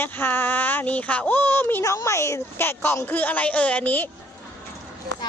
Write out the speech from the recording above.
นะคะ นี่ค่ะ โอ้ มีน้องใหม่แกะกล่องคืออะไรเอ่ยอันนี้